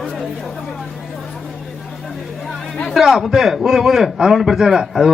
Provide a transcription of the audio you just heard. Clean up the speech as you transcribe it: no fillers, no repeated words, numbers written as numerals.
முத்து ஊது ஊது, அது ஒன்றும் பிரச்சனை இல்லை. அது.